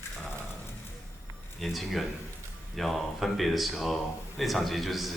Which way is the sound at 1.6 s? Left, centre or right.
Centre.